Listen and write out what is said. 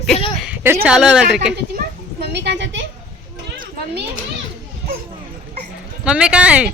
ಎಷ್ಟು ಚಾಲು ಅದಲ್ರಿ. Mummy ಕಾಣ್ತತಿ mummy. Mummy ಕಾಯ್.